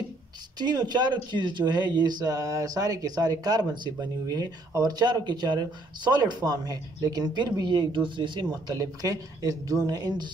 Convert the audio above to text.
तीनों चारों चीज़ जो है ये सारे के सारे कार्बन से बनी हुई है और चारों के चारों सॉलिड फॉर्म है, लेकिन फिर भी ये एक दूसरे से मुख्तलिफ है। इस दोनों इन।